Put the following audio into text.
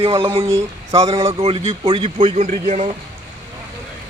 വെള്ളം മുങ്ങി സാധനങ്ങളൊക്കെ ഒഴുകിപ്പോയിക്കൊണ്ടിരിക്കുകയാണ്.